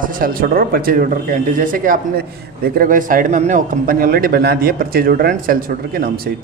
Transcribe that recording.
Sales order और purchase order के entry, जैसे कि आपने देख रहे हो साइड में हमने वो कंपनी ऑलरेडी बना दी है purchase order and sales order के नाम से।